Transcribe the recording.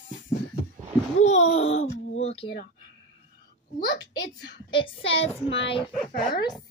Whoa, look it up. Look, it says my first.